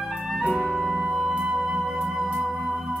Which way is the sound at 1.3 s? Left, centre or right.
Right.